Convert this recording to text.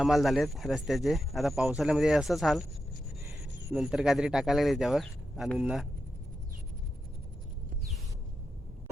हमाल झालेत रस्त्याचे. आता पावसाळ्यामध्ये असंच हाल, नंतर काहीतरी टाकायला लागले त्यावर आणून ना.